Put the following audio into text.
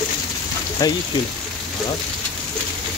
هاي شيل خلاص.